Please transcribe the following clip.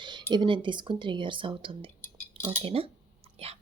ఇవి నేను తీసుకుని 3 ఇయర్స్ అవుతుంది. ఓకేనా? యా.